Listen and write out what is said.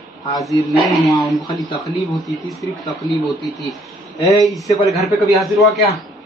हाजिर नहीं हुआ। उनको खाली तकलीफ होती थी, सिर्फ तकलीफ होती थी। इससे पहले घर पे कभी हाजिर हुआ क्या?